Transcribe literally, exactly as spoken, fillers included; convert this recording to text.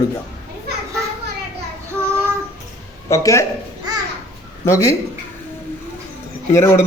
കൊടുക്കാം. ഓക്കെ, നോക്കി, ഇങ്ങനെ കൊടു.